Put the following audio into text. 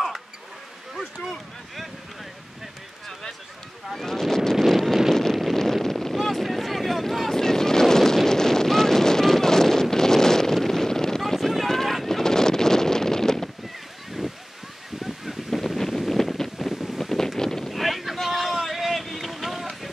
Husk nu! Fortsæt, Junior! Fortsæt, Junior! Kom, Junior!